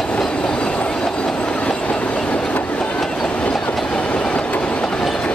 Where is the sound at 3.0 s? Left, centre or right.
Centre.